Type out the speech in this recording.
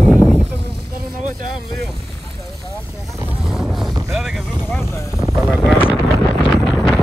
Para la raza.